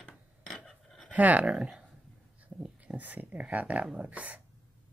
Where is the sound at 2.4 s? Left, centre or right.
Right.